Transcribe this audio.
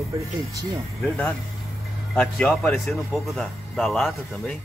Perfeitinho. Verdade. Aqui, ó, aparecendo um pouco da lata também.